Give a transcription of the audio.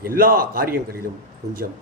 எல்லா காரியங்களிலும் கொஞ்சம்.